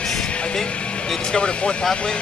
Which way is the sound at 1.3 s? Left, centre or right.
Left.